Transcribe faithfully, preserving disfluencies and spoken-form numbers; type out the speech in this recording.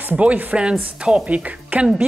Ex-boyfriends topic can be